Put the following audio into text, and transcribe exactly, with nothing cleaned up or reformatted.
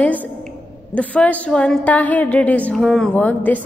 The first one, Tahir did his homework. This